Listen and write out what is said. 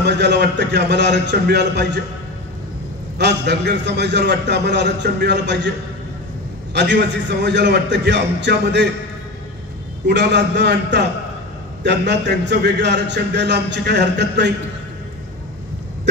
समाजाला वाटतं की आम्हाला आरक्षण मिळालं पाहिजे. आज धनगर समाजाला वाटतं आम्हाला आरक्षण मिळालं पाहिजे. आदिवासी समाजाला वाटतं की आमच्यामध्ये कुणाला न आणता त्यांना त्यांचं वेगळं आरक्षण द्यायला आमची काही हरकत नाही.